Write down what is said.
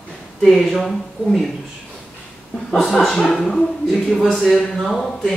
Estejam comidos. No sentido de que você não tem.